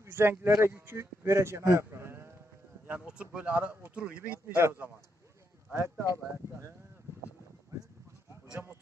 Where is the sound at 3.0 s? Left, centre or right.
Centre.